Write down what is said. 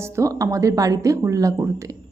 আসতো আমাদের বাড়িতে হল্লা করতে।